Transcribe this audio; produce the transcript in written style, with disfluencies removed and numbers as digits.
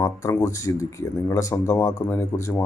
മാത്രം കുറിച്ച് ചിന്തിക്കുക. നിങ്ങളെ സ്വന്തമാക്കുന്നതിനെക്കുറിച്ച്.